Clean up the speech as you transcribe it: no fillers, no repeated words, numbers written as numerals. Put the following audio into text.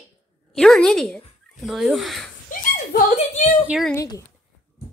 You're an idiot, Blue. You just voted you? You're an idiot.